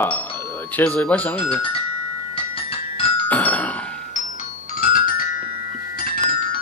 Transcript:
چه زیبا شمی.